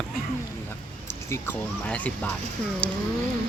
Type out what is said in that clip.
นี่ครับซี่โครงไม้ละ10 บาท อืม